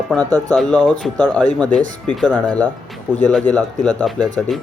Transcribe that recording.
आपण आता चाललो आहोत सुतार आळीमध्ये स्पीकर आणायला, पूजेला जे लागतील आता आपल्यासाठी.